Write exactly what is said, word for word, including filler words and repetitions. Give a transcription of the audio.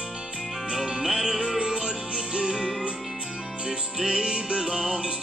No matter what you do, this day belongs.